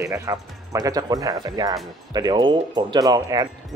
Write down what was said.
นะครับ มันก็จะค้นหาสัญญาณ แต่เดี๋ยวผมจะลอง add